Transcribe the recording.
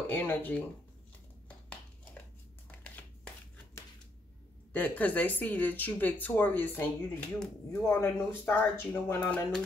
Energy. That because they see that you victorious and you on a new start. You done went on a new